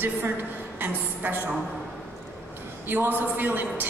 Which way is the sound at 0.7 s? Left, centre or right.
Right.